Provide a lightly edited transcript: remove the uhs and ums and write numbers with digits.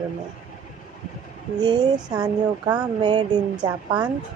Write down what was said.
में। ये सानियो का मेड इन जापान।